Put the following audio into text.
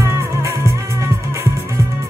(no speech)